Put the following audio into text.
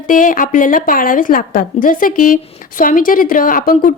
ते आपल्याला पाळावेच लागतात. जसं की स्वामी चरित्र आपण कुठे.